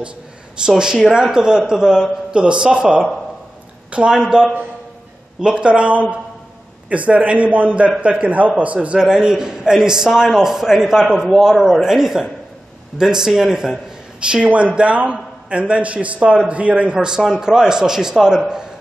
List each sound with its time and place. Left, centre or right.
0.7 s a man's voice: centre
8.9 s a man's voice: centre
14.2 s a man's voice: right